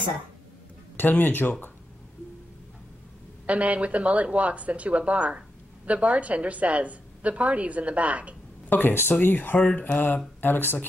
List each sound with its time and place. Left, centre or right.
0.9 s speech: left
3.4 s a woman's voice: right
8.6 s speech: left